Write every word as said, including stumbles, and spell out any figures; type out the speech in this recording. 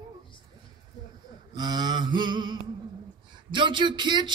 Uh-huh. Don't your kitchen.